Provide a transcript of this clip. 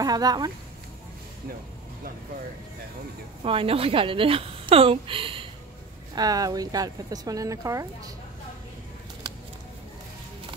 I have that one? No, not in the car. At home you do. Well, I know I got it at home. We got to put this one in the cart.